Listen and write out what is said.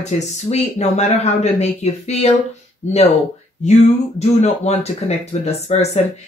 It is sweet, no matter how they make you feel. No, you do not want to connect with this person.